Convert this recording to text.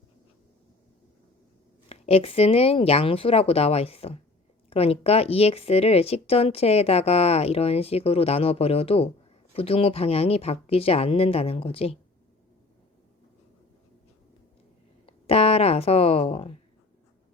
X는 양수라고 나와 있어. 그러니까 2x를 식 전체에다가 이런 식으로 나눠버려도 부등호 방향이 바뀌지 않는다는 거지. 따라서.